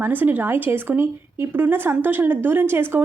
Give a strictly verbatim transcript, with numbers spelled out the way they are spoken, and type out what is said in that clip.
మనసుని రాయి చేసుకుని ఇప్పుడున్న సంతోషాలను దూరం చేసుకో.